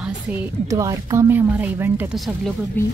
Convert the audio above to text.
यहाँ से द्वारका में हमारा इवेंट है, तो सब लोग अभी।